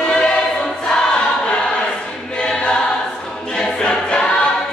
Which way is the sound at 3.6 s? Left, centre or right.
Centre.